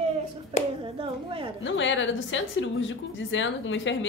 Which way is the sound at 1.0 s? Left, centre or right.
Right.